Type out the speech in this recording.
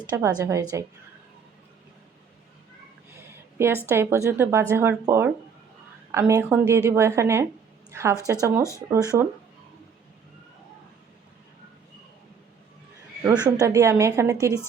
ভাজা হয়ে যায়। পেঁয়াজটা এ পর্যন্ত ভাজা হওয়ার পর আমি এখন দিয়ে দিব এখানে হাফ চা চামচ রসুন। রসুনটা দিয়ে আমি এখানে 30